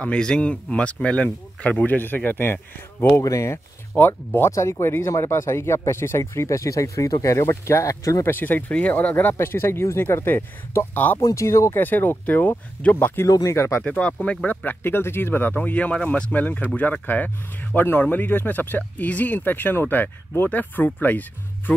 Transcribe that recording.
Amazing musk melon खरबूजे जिसे कहते हैं वो उग रहे हैं। और बहुत सारी क्वेरीज हमारे पास आई कि आप pesticide free, pesticide free तो कह रहे हो, बट क्या एक्चुअल में पेस्टिसाइड फ्री है? और अगर आप पेस्टिसाइड यूज़ नहीं करते तो आप उन चीज़ों को कैसे रोकते हो जो बाकी लोग नहीं कर पाते? तो आपको मैं एक बड़ा प्रैक्टिकल सी चीज़ बताता हूँ। ये हमारा मस्क मेलन खरबूजा रखा है और नॉर्मली जो इसमें सबसे ईजी इन्फेक्शन होता है वो होता है फ्रूट फ्लाइज।